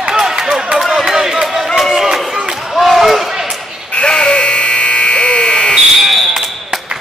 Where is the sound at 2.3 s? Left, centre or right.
Centre.